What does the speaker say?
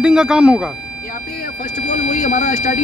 का काम होगा यहाँ पे। First of all वही हमारा स्टार्टिंग।